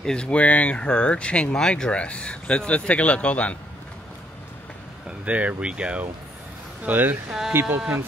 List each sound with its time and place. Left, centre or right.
0.0 s speech: centre
5.0 s speech: centre
6.8 s speech: right
7.2 s speech: centre